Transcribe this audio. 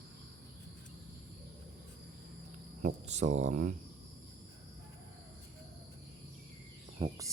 62 6